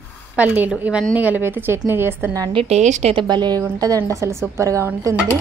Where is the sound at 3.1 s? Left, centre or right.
Right.